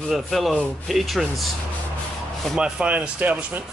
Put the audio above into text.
The fellow patrons of my fine establishment.